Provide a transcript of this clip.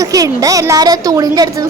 ഒക്കെ ഉണ്ട്. എല്ലാവരും തൂണിന്റെ അടുത്ത്.